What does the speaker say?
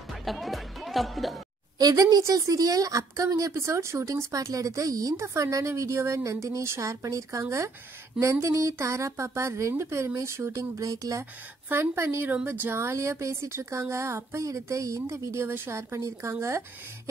தப்பு தான், தப்பு தான். Ethirneechal serial upcoming episode shooting ஸ்பாட்ல எடுத்த இந்த ஃபன்னான வீடியோவை நந்தினி ஷேர் பண்ணிருக்காங்க. நந்தினி, தாரா பாப்பா ரெண்டு பேருமே ஷூட்டிங் பிரேக்ல ஃபன் பண்ணி ரொம்ப ஜாலியா பேசிட்டு இருக்காங்க. அப்ப எடுத்த இந்த வீடியோவை ஷேர் பண்ணிருக்காங்க.